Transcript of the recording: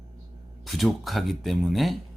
부족하기 때문에.